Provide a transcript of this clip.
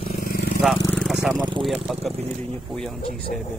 Rack. Kasama po yan pagka binili nyo po yung G7.